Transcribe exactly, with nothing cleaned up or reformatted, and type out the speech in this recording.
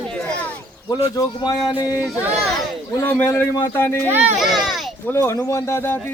બોલો જોગમાયાની, બોલો મેલડી માતાની, બોલો હનુમાન દાદા.